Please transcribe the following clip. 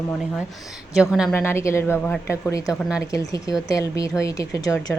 মনে হয়। যখন আমরা নারিকেলের ব্যবহারটা করি তখন নারকেল থেকেও তেল বের হয়, এটা একটু জর্জরা।